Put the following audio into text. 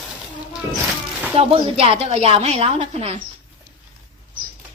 เจ้าบ่อึดยาเจ้าก็ยามาให้เรานะขนาด